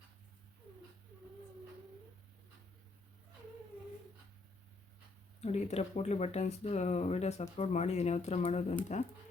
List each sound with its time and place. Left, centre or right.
5.4 s speech: centre